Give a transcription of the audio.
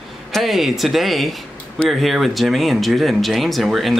Hey, today we are here with Jimmy and Judah and James, and we're in